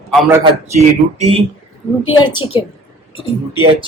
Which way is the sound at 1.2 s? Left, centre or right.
Centre.